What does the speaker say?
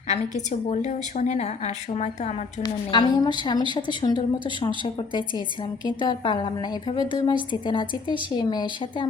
আমি কিছু বললেও শোনে না, আর সময় তো আমার জন্য নেই। আমি আমার স্বামীর সাথে সুন্দর মতো সংসার করতে চেয়েছিলাম, কিন্তু আর পারলাম না। এভাবে 2 মাস যেতে না যেতে সে মেয়ের সাথে।